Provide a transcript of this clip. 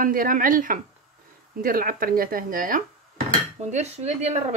نديرها مع اللحم، ندير العطريه هنايا وندير شوية ديال الربيع.